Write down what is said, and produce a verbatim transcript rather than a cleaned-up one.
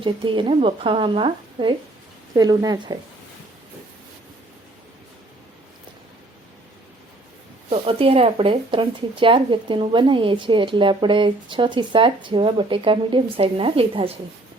જેથી એને બફાવામાં કંઈ પેલું ના થાય. તો અત્યારે આપણે ત્રણથી ચાર વ્યક્તિનું બનાવીએ છીએ, એટલે આપણે છથી સાત જેવા બટેકા મીડિયમ સાઇઝના લીધા છે.